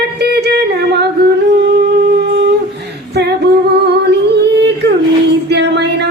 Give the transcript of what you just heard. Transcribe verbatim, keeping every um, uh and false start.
జనమగును. ప్రభువు నీకు నిత్యమైన.